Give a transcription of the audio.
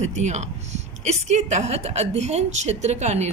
पद्धतियां। इसके तहत अध्ययन क्षेत्र का।